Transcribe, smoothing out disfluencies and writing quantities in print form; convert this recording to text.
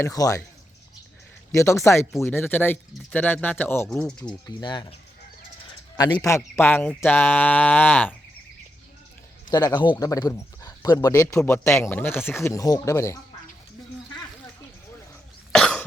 นข่อย เดี๋ยวต้องใส่ปุ๋ยนะ จะได้น่าจะออกลูกอยู่ปีหน้า อันนี้ผักปังจ้า จะได้กระหกได้บัดนี้ เพิ่นบ่เด็ด เพิ่นบ่แต่ง บัดนี้มันก็สิขึ้นหกได้บัดนี้